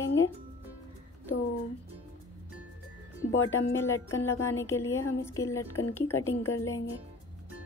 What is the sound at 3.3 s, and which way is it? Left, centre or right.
Speech, left.